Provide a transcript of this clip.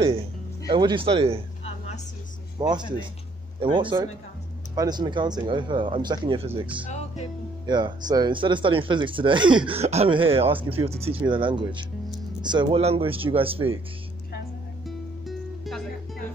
And what do you study? Masters. Masters. In what, sorry? Finance and accounting. Finance and accounting. Oh, fair. I'm second year physics. Oh, okay. Yeah, so instead of studying physics today, I'm here asking people to teach me their language. So what language do you guys speak? Kazakh. Kazakh.